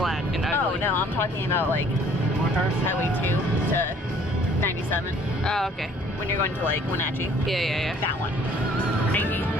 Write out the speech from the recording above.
Flat and ugly. Oh no, I'm talking about like Highway 2 to 97. Oh, okay. When you're going to like Wenatchee. Yeah. That one.